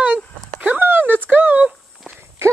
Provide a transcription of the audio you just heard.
Come on, let's go.